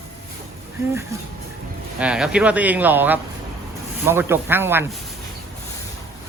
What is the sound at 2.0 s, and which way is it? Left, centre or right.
Speech, centre.